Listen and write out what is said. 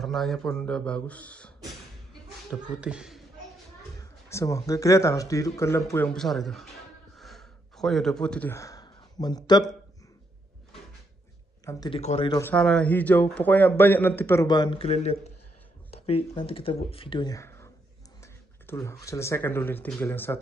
Warnanya pun udah bagus, udah putih semua, nggak kelihatan, harus dihidupkan lampu yang besar itu. Pokoknya udah putih dia, mantap. Nanti di koridor sana hijau, pokoknya banyak nanti perubahan kalian lihat. Tapi nanti kita buat videonya. Itulah, aku selesaikan dulu, tinggal yang satu.